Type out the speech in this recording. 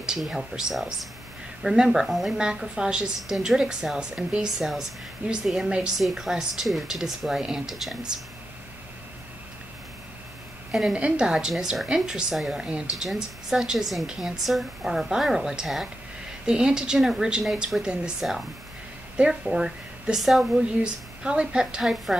T helper cells. Remember, only macrophages, dendritic cells, and B cells use the MHC class II to display antigens. And in endogenous or intracellular antigens, such as in cancer or a viral attack, the antigen originates within the cell. Therefore, the cell will use polypeptide fragments.